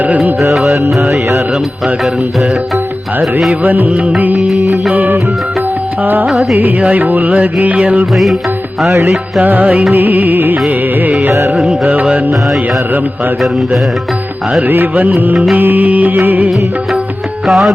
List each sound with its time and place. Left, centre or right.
0.0 s music: right
0.5 s music: centre
3.6 s music: right
6.0 s music: right
6.2 s music: centre
6.9 s music: right
8.1 s music: centre
9.4 s music: right
9.6 s music: centre
9.9 s music: right
11.3 s music: right
15.5 s music: right
17.4 s music: centre